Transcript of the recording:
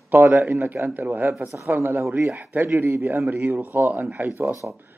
قال إنك أنت الوهاب. فسخرنا له الريح تجري بأمره رخاء حيث أصاب.